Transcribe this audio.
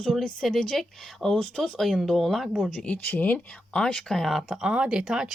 Huzurlu hissedecek. Ağustos ayında Oğlak Burcu için aşk hayatı adeta